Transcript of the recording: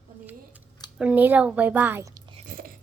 วันนี้เรา bye bye.